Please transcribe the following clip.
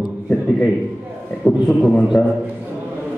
त्यत्तिकै उत्सुक हुनुहुन्छ।